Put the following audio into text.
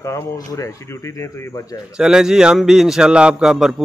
काम हो, वो रिहायशी ड्यूटी दें तो ये बच जाएगा। चलें जी, हम भी इंशाल्लाह आपका भरपूर।